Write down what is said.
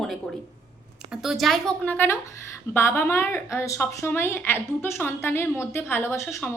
মনে করি। তো যাই হোক না কেন, বাবা মার সবসময় দুটো সন্তানের মধ্যে ভালোবাসা।